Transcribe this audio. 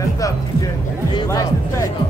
Up, TJ. Relax the.